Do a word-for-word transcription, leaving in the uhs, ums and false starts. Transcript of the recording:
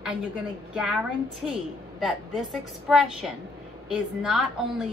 And you're gonna guarantee that this expression is not only